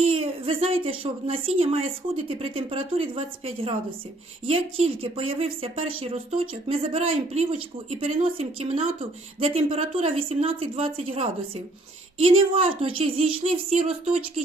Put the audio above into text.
І ви знаєте, що насіння має сходити при температурі 25 градусів. Як тільки появився перший росточок, ми забираємо плівочку і переносимо в кімнату, де температура 18-20 градусів. І не важно, чи зійшли всі росточки.